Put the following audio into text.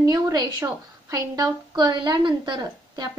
New ratio find out केल्यानंतर ते.